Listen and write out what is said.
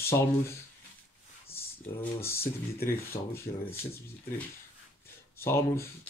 Salmos 123, talvez 123. Salmos.